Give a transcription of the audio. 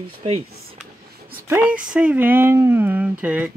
Space. Space saving.